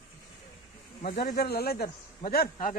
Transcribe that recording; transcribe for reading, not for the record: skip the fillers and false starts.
मजर इधर लला इधर मजर आ।